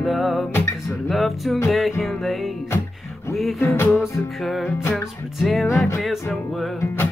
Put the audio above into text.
Love me, 'cause I love to lay here lazy. We could close the curtains, pretend like there's no world.